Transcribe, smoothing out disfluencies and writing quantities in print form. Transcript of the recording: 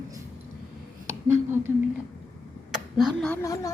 นั่งรอตรงนี้แหละ ร้อนร้อนร้อนร้อน